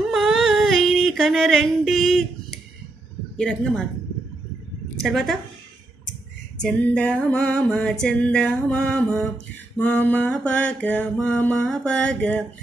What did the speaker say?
అమ్మాయిని కనరండి. ఈ రకంగా మార్పు. తర్వాత చందమామ చందమామ మామ పగ మామ పగ.